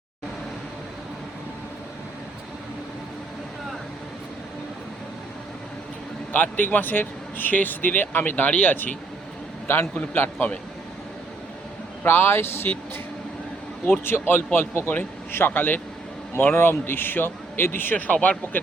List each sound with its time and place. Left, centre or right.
6.3 s speech: left
9.7 s a man's voice: left
12.0 s a man's voice: left
14.0 s a man's voice: left